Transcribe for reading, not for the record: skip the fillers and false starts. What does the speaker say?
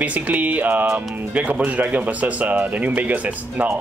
Basically, Great Composure Dragon versus the new Magus that's now